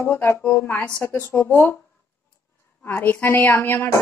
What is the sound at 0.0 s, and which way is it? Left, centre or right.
Speech, left.